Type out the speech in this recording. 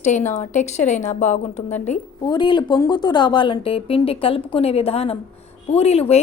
అయినా టెక్స్చర్ అయినా బాగుంటుందండి. పూరీలు పొంగుతూ రావాలంటే పిండి కలుపుకునే విధానం, పూరీలు.